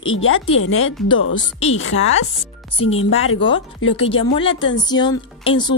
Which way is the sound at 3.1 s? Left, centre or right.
Left.